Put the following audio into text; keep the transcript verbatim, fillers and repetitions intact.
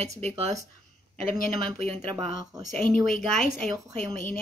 It's because alam niyo naman po yung trabaho ko. So anyway guys, ayoko kayong mainip.